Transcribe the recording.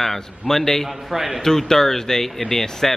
Monday Friday through Thursday, and then Saturday.